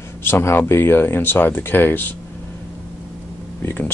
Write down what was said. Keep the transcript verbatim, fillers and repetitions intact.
somehow be uh, inside the case. You can